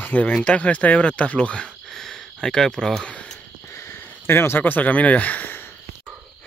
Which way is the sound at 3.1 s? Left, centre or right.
Left.